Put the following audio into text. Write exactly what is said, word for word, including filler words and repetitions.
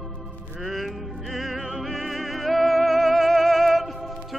In Gilead.